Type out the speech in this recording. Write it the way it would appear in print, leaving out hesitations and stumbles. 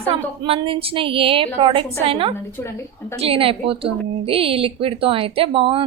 సంబంధించిన ఏ ప్రోడక్ట్స్ అయినా చూడండి, క్లీన్ అయిపోతుంది ఈ లిక్విడ్తో అయితే. బాగుంది.